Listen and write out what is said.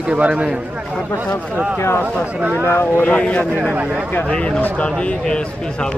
के बारे में। सरपंच साहब, क्या आश्वासन मिला और क्या निर्णय लिया क्या? जी नमस्कार जी, एएसपी साहब।